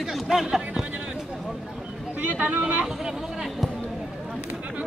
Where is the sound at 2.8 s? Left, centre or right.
Centre.